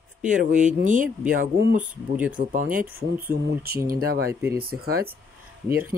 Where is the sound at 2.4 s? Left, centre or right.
Right.